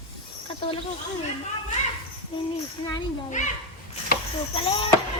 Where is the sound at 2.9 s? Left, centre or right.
Centre.